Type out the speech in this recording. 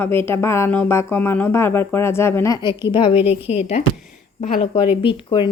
হবে। এটা বাড়ানো বা কমানো বারবার করা যাবে না, একইভাবে রেখে এটা ভালো করে বিট করে।